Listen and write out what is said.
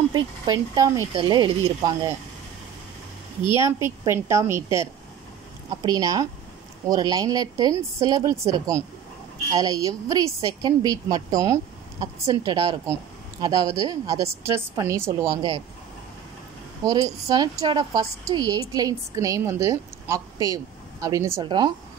இயாம்பிக் பென்டாமீட்டரில் எழுதியிருப்பாங்க. இயாம்பிக் பென்டாமீட்டர் அப்படின்னா ஒரு லைனில் 10 சிலபிள்ஸ் இருக்கும். அதில் every second beat மட்டும் அக்சென்டடாக இருக்கும். அதாவது அதை ஸ்ட்ரெஸ் பண்ணி சொல்லுவாங்க. ஒரு சொனட்டோட ஃபஸ்ட்டு 8 லைன்ஸ்க்கு நேம் வந்து ஆக்டேவ் அப்படின்னு சொல்கிறோம்.